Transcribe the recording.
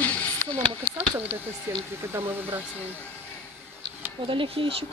Солома касаться вот этой стенки, когда мы выбрасываем. Вот Олег, я еще.